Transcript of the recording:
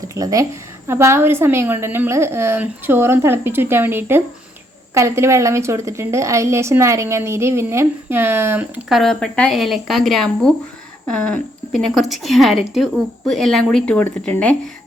കൊടുത്തിട്ടുള്ളത്. അപ്പോൾ ആ ഒരു സമയം കൊണ്ട് തന്നെ നമ്മൾ ചോറും തിളപ്പിച്ചുറ്റാൻ വേണ്ടിയിട്ട് കലത്തിൽ വെള്ളം വെച്ച് കൊടുത്തിട്ടുണ്ട്. അതിൽ ലേശം നാരങ്ങ നീര്, പിന്നെ കറുവപ്പട്ട, ഏലക്ക, ഗ്രാമ്പു, പിന്നെ കുറച്ച് ക്യാരറ്റ്, ഉപ്പ് എല്ലാം കൂടി ഇട്ട് കൊടുത്തിട്ടുണ്ട്.